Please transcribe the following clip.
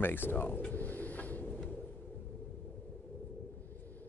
Meestal.